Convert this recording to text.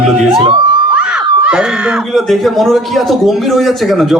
দিয়েছিলাম। আমি ইন্টারভিউগুলো দেখে মনে হলো কি এত গম্ভীর হয়ে যাচ্ছে কেন?